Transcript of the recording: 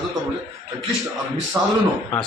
ಅದು ತಗೊಂಡು ಅಟ್ಲೀಸ್ಟ್ ಅದು ಮಿಸ್ ಆದ್ರೂ.